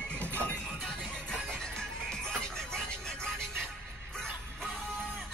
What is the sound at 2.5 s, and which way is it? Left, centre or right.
Music, centre.